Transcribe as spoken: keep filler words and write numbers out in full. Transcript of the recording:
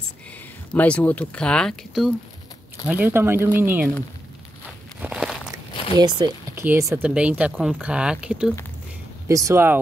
Mais um outro cacto. Olha o tamanho do menino. Essa aqui, essa também tá com cacto. Pessoal,